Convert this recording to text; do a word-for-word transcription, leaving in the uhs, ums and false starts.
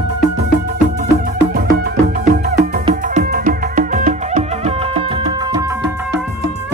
(no speech)